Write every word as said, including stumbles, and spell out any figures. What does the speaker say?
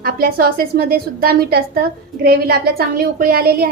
आपल्या सॉसेसमध्ये सुद्धा मीठ असतं. ग्रेव्हीला आपल्या चांगली उकळी आलेली आहे.